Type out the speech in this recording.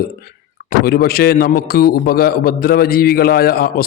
ഒരുപക്ഷെ നമുക്ക് ഉപദ്രവജീവികളായ.